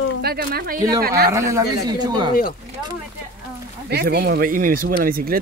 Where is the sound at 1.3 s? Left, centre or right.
Centre.